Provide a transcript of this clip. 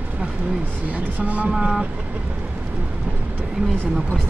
が古いし、あとそのままイメージを残し